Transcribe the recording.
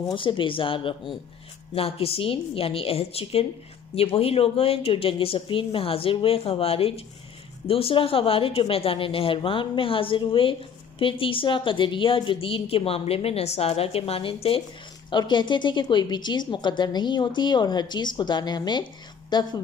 से बेजार रहूँ। नाकिसीन यानी अहद शिकन, ये वही लोग हैं जो जंग सफ़ीन में हाजिर हुए। खवारिज, दूसरा खवारिज जो मैदान नहरवान में हाजिर हुए। फिर तीसरा कदरिया जो दीन के मामले में नसारा के मानिंद थे और कहते थे कि कोई भी चीज़ मुक़द्दर नहीं होती और हर चीज़ खुदा ने हमें।